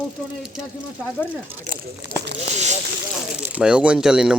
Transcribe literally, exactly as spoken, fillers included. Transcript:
નવસો ને અઠ્યાસીમાં સાગર ને. ભાઈ, ઓગણચાલીસ.